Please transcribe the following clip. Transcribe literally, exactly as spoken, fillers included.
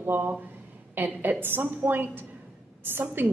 Law, and at some point, something